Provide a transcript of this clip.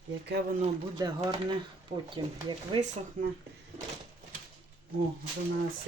Яке воно буде гарне потім, як висохне. О, вона.